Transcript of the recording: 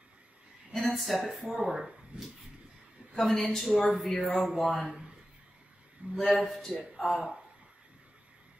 And then step it forward. Coming into our Vira 1. Lift it up.